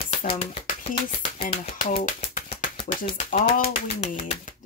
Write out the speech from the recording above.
some peace and hope, which is all we need.